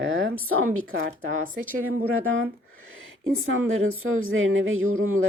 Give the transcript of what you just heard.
Son bir kart daha seçelim buradan. İnsanların sözlerine ve yorumlarına.